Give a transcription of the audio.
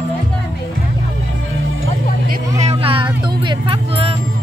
Tiếp theo là tu viện Pháp Vương.